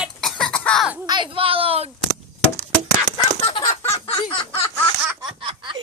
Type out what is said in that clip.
I swallowed.